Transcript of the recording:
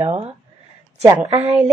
Đó. Chẳng ai.